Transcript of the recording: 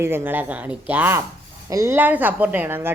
നിങ്ങളെ കാണിക്കാം. എല്ലാവരും സപ്പോർട്ട് ചെയ്യണം കേട്ടോ.